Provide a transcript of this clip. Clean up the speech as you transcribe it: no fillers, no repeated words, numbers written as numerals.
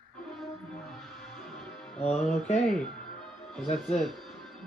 Okay. Because that's it.